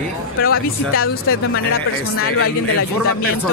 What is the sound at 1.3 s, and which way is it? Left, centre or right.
Speech, left.